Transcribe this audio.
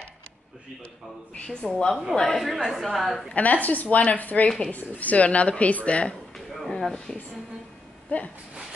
She's lovely. How much room I still have. And that's just one of three pieces. So another piece there and another piece there.